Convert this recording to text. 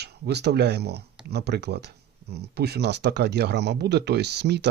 Виставляємо, наприклад, пусть у нас така діаграма буде, тобто Сміта.